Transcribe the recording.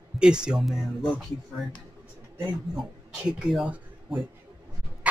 It's your man, Low Key Friend. Today we gonna kick it off with